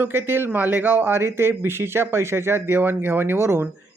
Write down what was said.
तालुक्यातील मालेगाव आर येथे भिशीच्या पैशाच्या देवाणघेवाणीवरून.